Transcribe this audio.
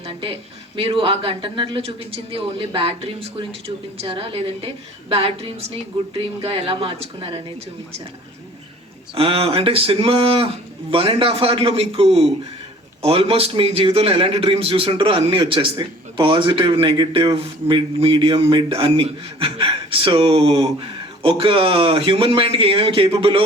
అంటే మీరు ఆ గంటన్నరలో చూపించింది only bad dreams గురించి చూపించారా, లేదంటే బ్యాడ్ డ్రీమ్స్ని గుడ్ డ్రీమ్గా ఎలా మార్చుకున్నారనేది చూపించారా? అంటే సినిమా 1.5 అవర్లో మీకు ఆల్మోస్ట్ మీ జీవితంలో ఎలాంటి డ్రీమ్స్ చూసుంటారో అన్నీ వచ్చేస్తాయి. Positive, negative, mid, medium, mid అన్నీ. సో ఒక హ్యూమన్ మైండ్కి ఏమేమి కేపబుల్.